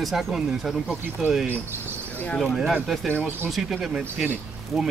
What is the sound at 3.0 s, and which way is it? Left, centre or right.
Speech, left.